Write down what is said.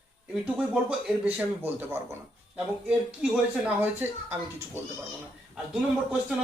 এইটুকুই বলবো, এর বেশি আমি বলতে পারবো না। এবং এর কি হয়েছে না হয়েছে আমি কিছু বলতে পারবো না। আর 2 নম্বর কোয়েশ্চেন।